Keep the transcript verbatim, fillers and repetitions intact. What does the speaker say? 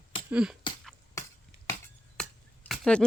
อืม รถ